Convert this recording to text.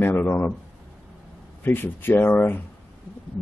Mounted on a piece of jarrah.